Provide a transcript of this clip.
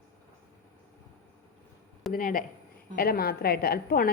പുതിനയുടെ ഇല മാത്രമായിട്ട് അല്പം.